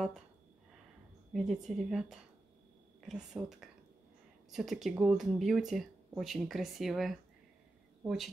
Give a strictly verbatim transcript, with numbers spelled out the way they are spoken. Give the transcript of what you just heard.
Видите, ребята, красотка. Все-таки Golden Beauty очень красивая. Очень.